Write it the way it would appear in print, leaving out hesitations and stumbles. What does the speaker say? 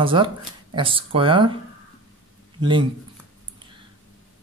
Square link.